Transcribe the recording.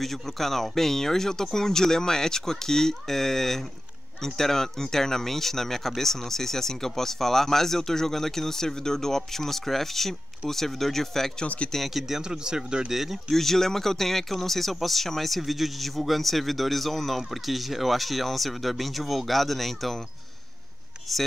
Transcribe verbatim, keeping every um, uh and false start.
Vídeo pro canal. Bem, hoje eu tô com um dilema ético aqui, é, interna, internamente na minha cabeça, não sei se é assim que eu posso falar, mas eu tô jogando aqui no servidor do Optimus Craft, o servidor de Factions que tem aqui dentro do servidor dele. E o dilema que eu tenho é que eu não sei se eu posso chamar esse vídeo de divulgando servidores ou não, porque eu acho que já é um servidor bem divulgado, né, então... Sei.